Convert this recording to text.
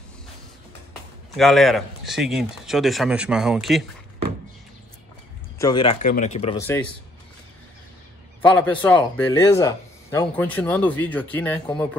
Galera, seguinte, deixa eu deixar meu chimarrão aqui. Deixa eu virar a câmera aqui pra vocês. Fala pessoal, beleza? Então, continuando o vídeo aqui, né? Como eu